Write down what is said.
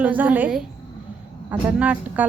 झालंय. आता नाटकाला.